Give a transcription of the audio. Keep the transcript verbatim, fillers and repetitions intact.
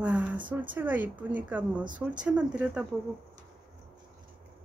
와, 솔채가 이쁘니까 뭐 솔채만 들여다보고.